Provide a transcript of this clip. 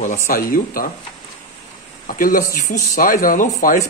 Ela saiu, tá? Aquele lance de full size ela não faz.